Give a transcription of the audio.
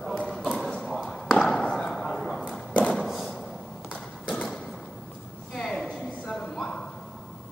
And 2-7-1.